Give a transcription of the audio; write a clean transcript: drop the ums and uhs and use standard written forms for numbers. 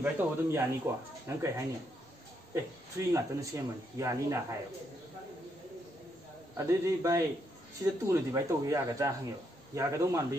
ꯗꯤꯚꯥꯏꯠ ꯇꯧꯕ ꯑꯗꯨꯝ ꯌꯥꯅꯤꯀꯣ? ꯅꯪ ꯀꯩ ꯍꯥꯏꯅꯤ? 3 ꯉꯥꯛꯇꯅ ꯁꯦꯝꯃꯅꯤ, ꯌꯥꯅꯤꯅ ꯍꯥꯏꯌꯦꯕ꯫ ꯑꯗꯨꯗꯤ ꯚꯥꯏ, ꯁꯤꯗ 2ꯅ ꯗꯤꯚꯥꯏꯠ ꯇꯧꯕ ꯌꯥꯒꯗ꯭ꯔꯥ ꯍꯪꯉꯦꯕ꯫ ꯌꯥꯒꯗꯧ ꯃꯥꯟꯕ?